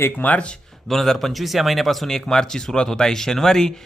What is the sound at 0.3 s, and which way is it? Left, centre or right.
Speech, left.